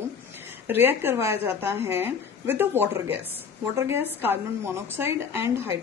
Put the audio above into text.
react करवाया जाता है with the water gas, carbon monoxide and